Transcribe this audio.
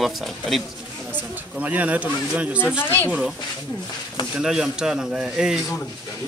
Afisa, karibu. Asante. Kwa majina naitwa ndugu John Joseph Chikuro, ni mtendaji wa mtaa Nangaya A.